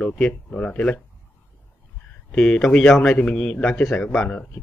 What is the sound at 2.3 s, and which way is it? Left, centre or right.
Speech, centre.